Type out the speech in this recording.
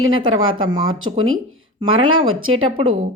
వెళ్ళిన తర్వాత మార్చుకుని మరలా వచ్చేటప్పుడు.